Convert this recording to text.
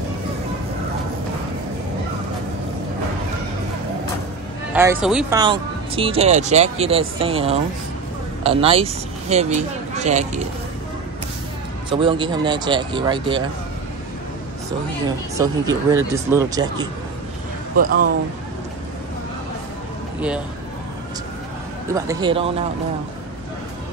All right, so we found TJ a jacket at Sam's. A nice heavy jacket. So we gonna get him that jacket right there. So he can get rid of this little jacket. But yeah. We about to head on out now.